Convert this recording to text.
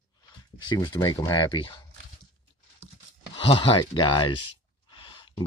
Seems to make them happy. All right, guys.